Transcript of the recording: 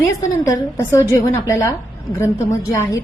सूर्यास्तानंतर तसं जेवण आपल्याला ग्रंथमत जे आहे.